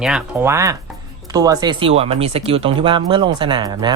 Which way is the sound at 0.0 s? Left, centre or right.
Centre.